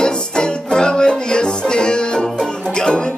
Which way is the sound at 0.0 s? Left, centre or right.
Left.